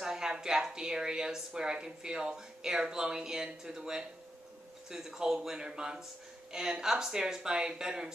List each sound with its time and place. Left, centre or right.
0.0 s a woman's voice: centre